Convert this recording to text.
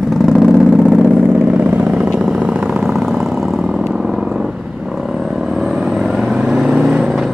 (no speech)